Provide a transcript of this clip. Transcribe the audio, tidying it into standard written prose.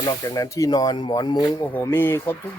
นอกจากนั้นที่นอนหมอนมุ้งโอ้โหมีครบทุก